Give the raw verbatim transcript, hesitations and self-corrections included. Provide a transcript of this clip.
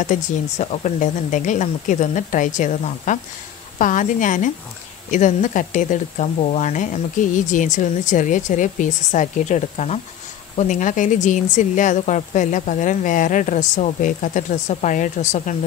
ജീൻസോ ഒക്കെ ഉണ്ടെന്നുണ്ടെങ്കിൽ നമുക്കിതൊന്ന് ട്രൈ ചെയ്ത് നോക്കാം. അപ്പോൾ ആദ്യം ഞാൻ ഇതൊന്ന് കട്ട് ചെയ്തെടുക്കാൻ പോവാണ്. നമുക്ക് ഈ ജീൻസിൽ നിന്ന് ചെറിയ ചെറിയ പീസസ് ആക്കിയിട്ട് എടുക്കണം. അപ്പോൾ നിങ്ങളെ കയ്യിൽ ജീൻസ് ഇല്ല, അത് കുഴപ്പമില്ല. പകരം വേറെ ഡ്രസ്സോ ഉപയോഗിക്കാത്ത ഡ്രസ്സോ പഴയ ഡ്രസ്സൊക്കെ ഉണ്ട്.